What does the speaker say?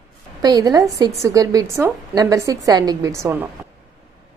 இப்போ இதில் 6 sugar பீட்ஸும் number 6 antique beads ஒன்றும்.